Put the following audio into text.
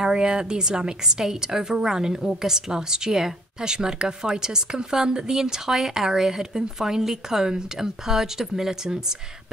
Area the Islamic State overran in August last year. Peshmerga fighters confirmed that the entire area had been finally combed and purged of militants.